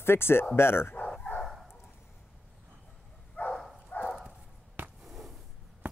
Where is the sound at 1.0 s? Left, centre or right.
Left.